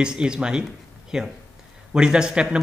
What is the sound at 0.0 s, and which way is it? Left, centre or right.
Speech, centre.